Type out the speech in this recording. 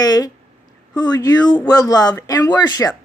Who you will love and worship.